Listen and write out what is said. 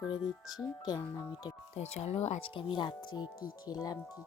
করে দিচ্ছি, কেননা আমি এটা। তো চলো আজকে আমি রাত্রে কী খেলাম, কী।